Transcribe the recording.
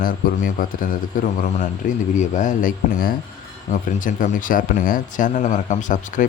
பொறுமையாக பார்த்துட்டு இருந்ததுக்கு ரொம்ப ரொம்ப நன்றி. இந்த வீடியோவை லைக் பண்ணுங்கள், உங்கள் ஃப்ரெண்ட்ஸ் அண்ட் ஃபேமிலிக்கு ஷேர் பண்ணுங்கள். சேனலை மறக்காமல் சப்ஸ்கிரைப்.